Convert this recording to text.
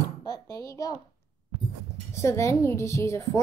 But there you go. So then you just use a fork.